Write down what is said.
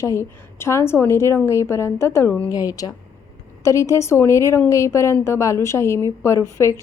छान सोनेरी रंग येईपर्यंत तळून घ्यायच्या. तर इथे सोनेरी रंग येईपर्यंत बालुशाही मी परफेक्ट.